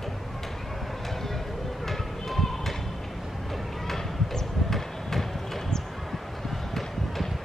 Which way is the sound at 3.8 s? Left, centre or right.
Centre.